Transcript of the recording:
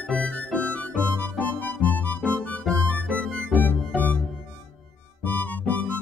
(no speech)